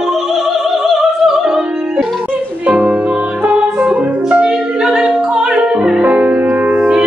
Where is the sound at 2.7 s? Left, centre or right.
Right.